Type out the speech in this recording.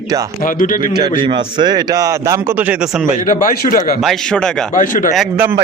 হ্যাঁ, দুইটা ডিম নিয়ে দুইটা ডিম আছে। এটা দাম কত চাইতেছেন ভাই? এটা 2200 টাকা। 2200 টাকা। 2200 টাকা। একদম।